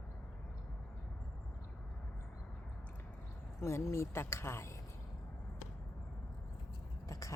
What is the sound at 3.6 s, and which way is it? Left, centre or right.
Speech, left.